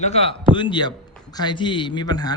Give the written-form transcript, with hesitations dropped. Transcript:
แล้วก็พื้นเหยียบใครที่มีปัญหา